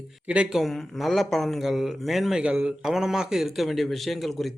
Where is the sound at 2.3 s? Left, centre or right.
Right.